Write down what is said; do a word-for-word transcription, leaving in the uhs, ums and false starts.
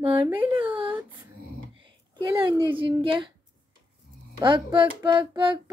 Marmelat. Gel anneciğim gel. Bak bak bak bak.